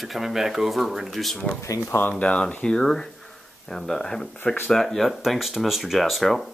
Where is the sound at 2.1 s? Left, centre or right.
Left.